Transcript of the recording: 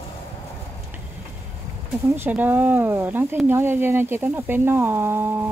Không sợ đâu, đang thấy nhỏ vậy này chị tôi nó bên nó.